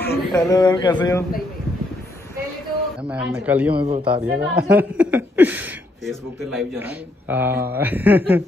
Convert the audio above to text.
Hello ma'am, कैसे हो? Ma'am ने कल ही मेरे को बता दिया था। फेसबुक पे लाइव जाना है। हाँ।